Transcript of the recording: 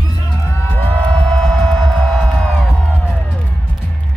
Guitar.